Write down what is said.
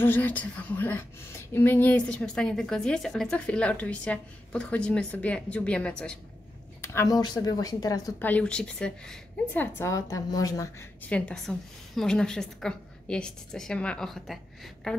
Rzeczy w ogóle. I my nie jesteśmy w stanie tego zjeść, ale co chwilę oczywiście podchodzimy sobie, dziubiemy coś. A mąż sobie właśnie teraz odpalił chipsy, więc a co tam można, święta są, można wszystko jeść, co się ma ochotę, prawda?